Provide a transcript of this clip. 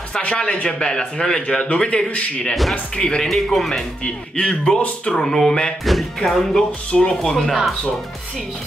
Sta challenge è bella, sta challenge è bella. Dovete riuscire a scrivere nei commenti il vostro nome cliccando solo col naso. Sì, ci